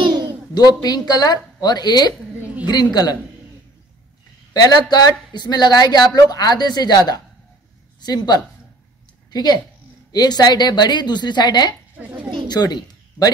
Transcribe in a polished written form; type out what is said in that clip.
दो pink colour और एक ग्रीन कलर। पहला कट इसमें लगाएंगे आप लोग आधे से ज्यादा, सिंपल, ठीक है। एक साइड है बड़ी, दूसरी साइड है छोटी। बड़ी।